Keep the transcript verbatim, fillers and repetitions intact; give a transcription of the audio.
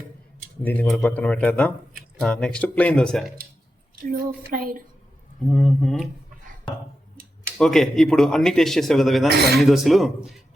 దీన్ని కూడా పక్కన పెట్టేద్దాం. Next plain dosa. Low fried. Okay, ఇప్పుడు అన్ని టేస్ట్ చేసావు కదా విధానం, అన్ని దోశలు.